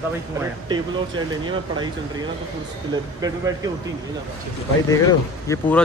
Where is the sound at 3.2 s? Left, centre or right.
Centre.